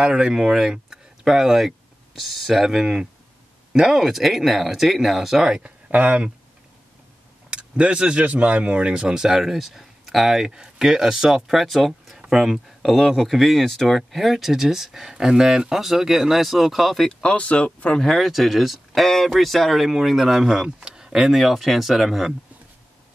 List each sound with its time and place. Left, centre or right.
0.0 s speech: centre
2.8 s speech: centre
5.6 s speech: right
7.5 s speech: right; by 17.2 s centre
17.2 s speech: left
18.1 s speech: centre